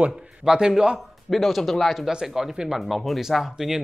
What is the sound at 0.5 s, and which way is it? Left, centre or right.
Speech, centre.